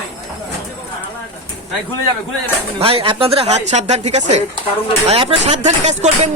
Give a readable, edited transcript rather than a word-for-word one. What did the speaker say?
ভাই, খুলে যাবে, খুলে যাবে। ভাই, আপনাদের হাত সাবধান, ঠিক আছে? ভাই, আপনারা সাবধানে কাজ করবেন।